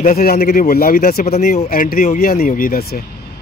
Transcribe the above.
इधर से जाने के लिए बोला, अभी इधर से पता नहीं एंट्री होगी या नहीं होगी इधर से।